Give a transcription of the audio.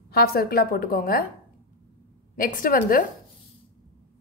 Half சர்க்கிளாக போட்டுக்கோங்க. Next வந்து